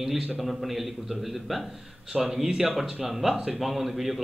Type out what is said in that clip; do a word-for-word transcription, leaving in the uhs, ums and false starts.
இங்கிலீஷில் கன்வெர்ட் பண்ணி எழுதி கொடுத்து எழுதிருப்பேன். ஸோ அதை நீங்கள் ஈஸியாக படிச்சுக்கலாம் நண்பா. சரி வாங்க வந்து வீடியோக்குள்ள.